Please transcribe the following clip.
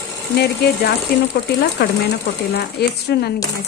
ನೆರಿಗೆ ಜಾಸ್ತಿನೂ ಕೊಟ್ಟಿಲ್ಲ, ಕಡಿಮೆನೂ ಕೊಟ್ಟಿಲ್ಲ. ಎಷ್ಟು ನನಗೆ.